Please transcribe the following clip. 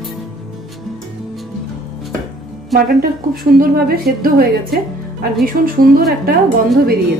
মাটনটা খুব সুন্দরভাবে সেদ্ধ হয়ে গেছে আর ভীষণ সুন্দর একটা গন্ধ বেরিয়েছে।